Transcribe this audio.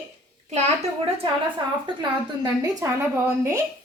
Cloth కూడా చాలా soft cloth ఉందండి, చాలా బాగుంది.